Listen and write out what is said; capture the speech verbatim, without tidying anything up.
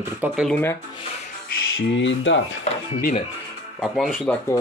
Pentru toată lumea. Și da, bine, acum nu știu dacă